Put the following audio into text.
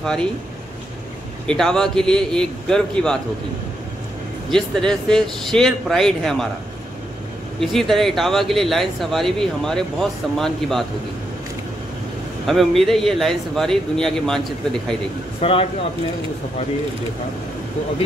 Safari Etawah के लिए एक गर्व की बात होगी। जिस तरह से शेर प्राइड है हमारा, इसी तरह इटावा के लिए लायन सफारी भी हमारे बहुत सम्मान की बात होगी। हमें उम्मीद है ये लायन सफारी दुनिया के मानचित्र पर दिखाई देगी। सर, आज आपने वो सफारी देखा तो अभी।